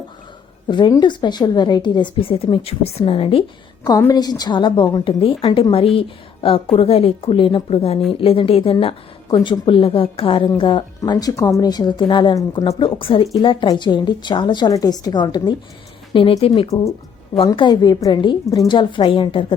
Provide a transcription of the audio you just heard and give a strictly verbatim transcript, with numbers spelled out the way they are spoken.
రెండు special variety recipes అయితే మీకు చూపిస్తున్నానండి. కాంబినేషన్ చాలా బాగుంటుంది. అంటే మరీ కూరగాయలు ఎక్కువ లేనప్పుడు కానీ, లేదంటే ఏదైనా కొంచెం పుల్లగా కారంగా మంచి కాంబినేషన్తో తినాలని అనుకున్నప్పుడు ఒకసారి ఇలా ట్రై చేయండి. చాలా చాలా టేస్టీగా ఉంటుంది. నేనైతే మీకు వంకాయ వేపుడు అండి, బ్రింజాల్ ఫ్రై అంటారు కదా.